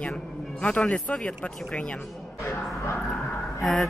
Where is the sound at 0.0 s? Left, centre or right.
Left.